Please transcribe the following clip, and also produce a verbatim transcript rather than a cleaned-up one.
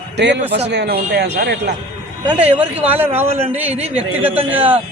ట్రైన్లు, బస్సులు ఏమైనా ఉంటాయా సార్, ఎట్లా? అంటే ఎవరికి వాళ్ళే రావాలండి. ఇది వ్యక్తిగతంగా.